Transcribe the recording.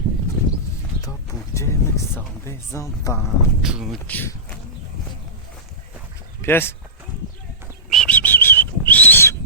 To pójdziemy sobie zobaczyć. Pies.